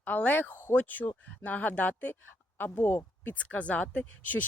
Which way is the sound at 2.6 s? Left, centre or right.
Left.